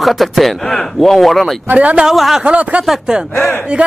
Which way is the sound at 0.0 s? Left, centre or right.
Centre.